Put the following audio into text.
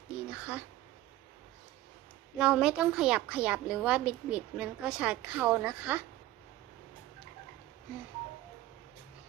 นี่นะคะ เราไม่ต้องขยับขยับหรือว่าบิดบิดมันก็ชาร์จเข้านะคะ